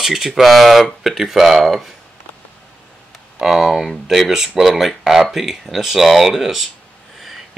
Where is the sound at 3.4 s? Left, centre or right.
Centre.